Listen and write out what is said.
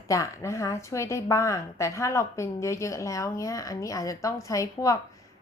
จะนะคะช่วยได้บ้าง แต่ถ้าเราเป็นเยอะๆแล้วเงี้ย อันนี้อาจจะต้องใช้พวก